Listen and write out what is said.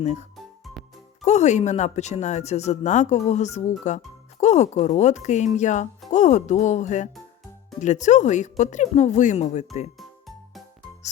В кого імена починаються з однакового звука, в кого коротке ім'я, в кого довге. Для цього їх потрібно вимовити.